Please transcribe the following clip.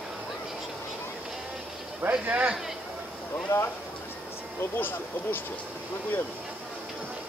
Będzie! Dobra. Obóżcie, obóżcie. Próbujemy.